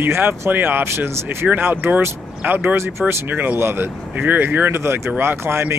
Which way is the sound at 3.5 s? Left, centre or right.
Right.